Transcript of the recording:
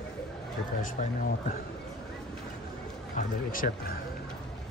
Dit huis fijne water. Other exit.